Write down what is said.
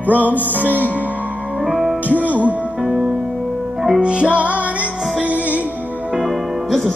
From sea to shining sea. This is